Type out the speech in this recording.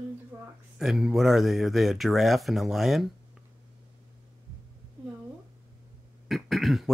Rocks. And what are they? Are they a giraffe and a lion? No.